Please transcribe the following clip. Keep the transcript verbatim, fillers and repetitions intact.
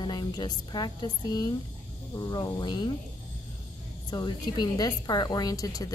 And I'm just practicing rolling. So keeping this part oriented to the